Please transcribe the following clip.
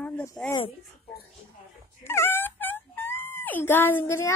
On the bed. You guys, I'm getting